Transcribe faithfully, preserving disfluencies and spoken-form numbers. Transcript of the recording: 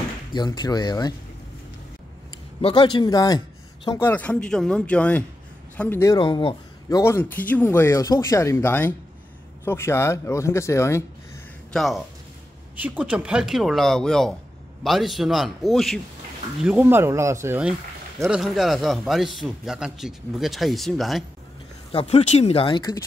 영 킬로그램예요. 먹갈치입니다. 손가락 삼 지 좀 넘죠. 삼 지 내려오고 뭐 요것은 뒤집은 거예요. 속시알입니다. 속시알 이렇게 생겼어요. 자, 십구 점 팔 킬로그램 올라가고요. 마리수는 한 오십칠 마리 올라갔어요. 여러 상자라서 마리수 약간씩 무게 차이 있습니다. 자, 풀치입니다. 크기.